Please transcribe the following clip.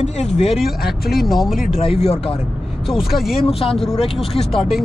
Is where you actually normally drive your car in. So उसका ये नुकसान ज़रूर है कि उसकी स्टार्टिंग।